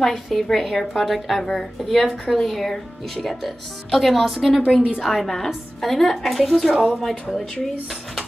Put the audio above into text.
My favorite hair product ever. If you have curly hair, you should get this. Okay, I'm also gonna bring these eye masks. I think those are all of my toiletries.